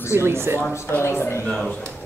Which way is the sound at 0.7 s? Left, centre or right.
Left.